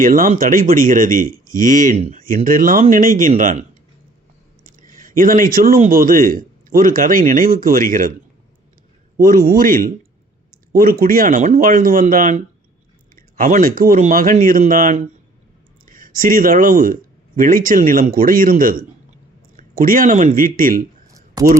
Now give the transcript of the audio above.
எல்லாம் தடைபடுகிறதே ஏன் என்றெல்லாம் நினைக்கின்றான். இதனை சொல்லும்போது ஒரு கதை நினைவுக்கு வருகிறது. ஒரு ஊரில் ஒரு குடியானவன் வாழ்ந்து வந்தான். அவனுக்கு ஒரு மகன் இருந்தான். சிறிதளவு விளைச்சல் நிலம் கூட இருந்தது. குடியானவன் வீட்டில் ஒரு